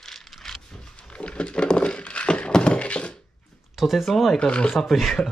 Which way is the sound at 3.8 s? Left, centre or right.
Centre.